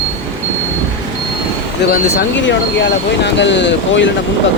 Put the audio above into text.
இது வந்து சங்கிலி ஒழுங்கியால் போய் நாங்கள் கோயிலில் முன்பக்கம்.